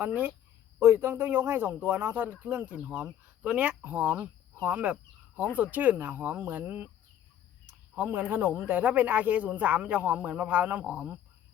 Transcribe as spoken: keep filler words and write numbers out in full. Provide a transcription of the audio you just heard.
ตอนนี้เอ้ยต้องต้องยกให้สองตัวเนาะถ้าเรื่องกลิ่นหอม ตัวเนี้ยหอมหอมแบบหอมสดชื่นนะหอมเหมือน หอมเหมือนขนม แต่ถ้าเป็น อาร์ เค ศูนย์ สาม มันจะหอมเหมือนมะพร้าวน้ำหอม